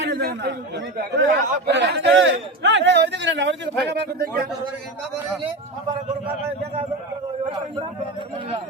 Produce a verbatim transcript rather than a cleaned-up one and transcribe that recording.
ওইদিকে না, ওইদিকে।